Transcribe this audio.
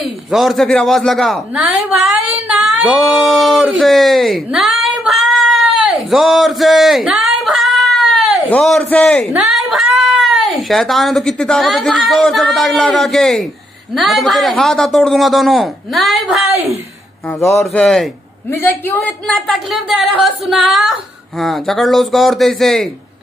जोर से फिर आवाज लगा। नहीं भाई नहीं। जोर से। नहीं भाई। जोर से। नहीं भाई। जोर से। नहीं भाई। शैतान है तो कितनी ताकत है तेरी, जोर से बता के लगा के। नहीं तो मैं तेरे हाथ हाथ तोड़ दूंगा दोनों। नहीं भाई। हाँ जोर से। मुझे क्यों इतना तकलीफ दे रहे हो सुना? हाँ जकड़ लो उसको और तेजी से।